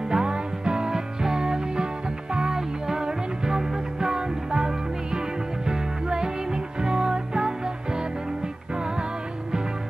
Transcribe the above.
I saw chariots of fire encompassed round about me, flaming swords of the heavenly kind.